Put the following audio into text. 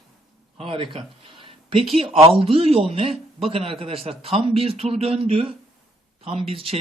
Harika. Peki aldığı yol ne? Bakın arkadaşlar, tam bir tur döndü. Tam bir